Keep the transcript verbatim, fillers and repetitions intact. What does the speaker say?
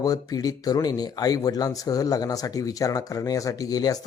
पीडित तरुणीने आई वडिलांसह लग्नासाठी विचारणा करण्यासाठी गेले असता.